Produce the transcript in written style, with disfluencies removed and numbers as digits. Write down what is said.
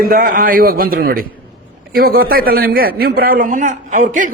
ಇವಾಗ ಬಂದ್ರು ನೋಡಿ. ಇವಾಗ ಗೊತ್ತಾಯ್ತಲ್ಲ ನಿಮ್ಗೆ, ನಿಮ್ ಪ್ರಾಬ್ಲಮ್ ಅನ್ನ ಅವ್ರು ಕೇಳ್ಕೊ.